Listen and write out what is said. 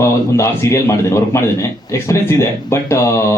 ಒಂದು ಆರು ಸೀರಿಯಲ್ ಮಾಡಿದ್ದೇನೆ, ವರ್ಕ್ ಮಾಡಿದ್ದೇನೆ, ಎಕ್ಸ್ಪೀರಿಯನ್ಸ್ ಇದೆ. ಬಟ್.